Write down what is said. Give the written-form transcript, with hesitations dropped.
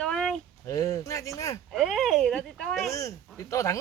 ต่อให้ เออน่าจริงนะ เอ้ยเราติดต่อให้ เออติดต่อถัง